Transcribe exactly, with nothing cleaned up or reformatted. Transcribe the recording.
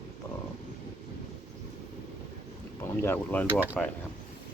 ต่อ ปองน้ำยาอุดรอยรั่วไปนะครับ